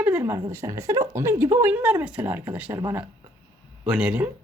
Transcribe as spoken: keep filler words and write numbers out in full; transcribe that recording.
Arkadaşlar. Mesela onun gibi oyunlar mesela arkadaşlar bana önerin.